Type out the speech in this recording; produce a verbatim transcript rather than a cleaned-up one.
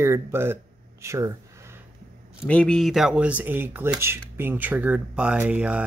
Weird, but sure. Maybe that was a glitch being triggered by uh,